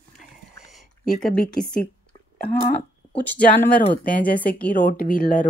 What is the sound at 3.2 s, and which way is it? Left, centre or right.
Speech, centre.